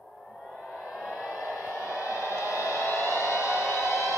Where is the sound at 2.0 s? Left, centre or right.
Left.